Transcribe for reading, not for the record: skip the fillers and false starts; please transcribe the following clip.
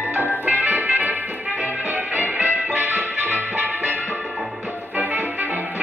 (no speech)